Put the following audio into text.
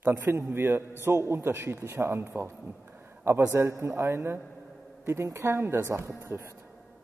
Dann finden wir so unterschiedliche Antworten, aber selten eine, die den Kern der Sache trifft.